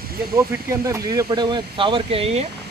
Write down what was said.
ये 2 फीट के अंदर लीले पड़े हुए हैं, सावर के ही है।